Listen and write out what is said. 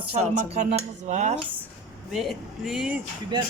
Salçalı makarnamız var. Ve etli biber.